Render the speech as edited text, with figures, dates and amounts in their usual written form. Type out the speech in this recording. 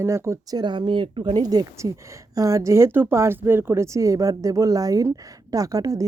করছে আর আমি একটুখানি দেখছি। আর যেহেতু পার্স বের করেছি, এবার দেবো লাইন, টাকাটা।